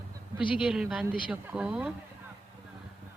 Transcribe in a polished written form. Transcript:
무지개를 만드셨고.